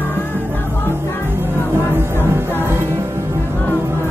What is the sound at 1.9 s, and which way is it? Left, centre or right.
Music, right.